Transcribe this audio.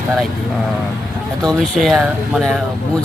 তারাইতে। এত অবশ্যই মানে বুঝ।